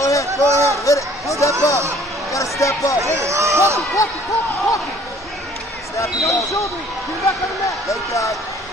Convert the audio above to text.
Go ahead, hit it. Step up. Gotta step up. Snap and go. Shoulder. Get back on the mat. Lay back.